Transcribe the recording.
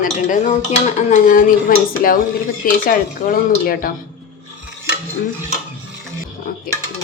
വന്നിട്ടുണ്ട്. നോക്കിയാൽ നിങ്ങൾക്ക് മനസ്സിലാവും. ഇതിൽ പ്രത്യേകിച്ച് അഴുക്കുകളൊന്നുമില്ല കേട്ടോ. ഓക്കെ.